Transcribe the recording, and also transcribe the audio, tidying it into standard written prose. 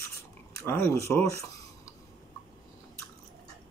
Ah, yung sauce.